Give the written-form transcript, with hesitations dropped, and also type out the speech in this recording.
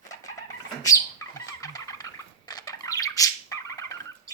(no speech)